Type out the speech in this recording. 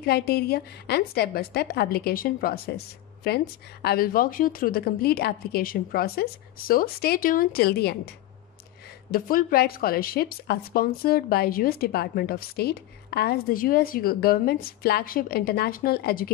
Criteria and step-by-step application process. Friends, I will walk you through the complete application process, so stay tuned till the end. The Fulbright Scholarships are sponsored by US Department of State as the US government's flagship international education.